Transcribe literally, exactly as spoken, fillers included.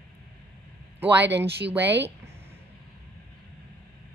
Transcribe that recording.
Why didn't you wait?